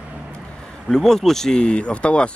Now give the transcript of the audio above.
В любом случае, АвтоВАЗ.